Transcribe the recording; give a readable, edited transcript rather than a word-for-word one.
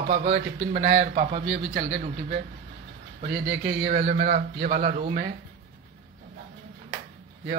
पापा का टिफिन बनाया और पापा भी अभी चल गए ड्यूटी पे। और ये देखिए, ये वाला मेरा ये वाला रूम है। ये।